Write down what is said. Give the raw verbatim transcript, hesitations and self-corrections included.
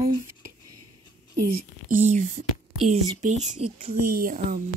Is Eve is basically um.